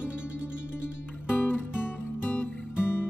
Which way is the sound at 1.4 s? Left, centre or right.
Left.